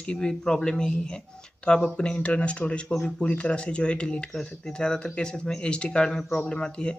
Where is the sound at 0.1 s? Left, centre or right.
Centre.